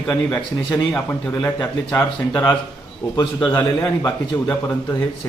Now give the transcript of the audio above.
ठिकाणी वॅक्सिनेशनही आपण ठेवलेलं आहे. त्यातले 4 सेंटर आज ओपन सुद्धा झालेले आहे आणि बाकीचे उद्यापर्यंत हे.